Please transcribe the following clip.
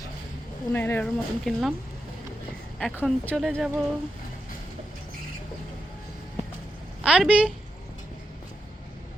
15 ইউরোর মতন কিনলাম। এখন চলে যাব। আরবি।